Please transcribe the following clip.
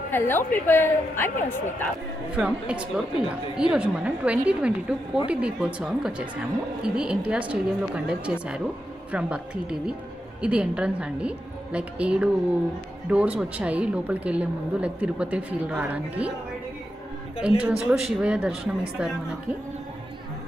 Hello people, I'm your Shweta from Explore Pilla. ఈరోజు మనం 2022 కోటి దీపోత్సవంకి వచ్చేసాము. ఇది ఎన్టీఆర్ స్టేడియంలో కండక్ట్ చేశారు ఫ్రమ్ భక్తి టీవీ. ఇది ఎంట్రన్స్ అండి. లైక్ 7 డోర్స్ వచ్చాయి లోపలికి వెళ్ళే ముందు, లైక్ తిరుపతి ఫీల్ రావడానికి. ఎంట్రన్స్లో శివయ్య దర్శనం ఇస్తారు మనకి.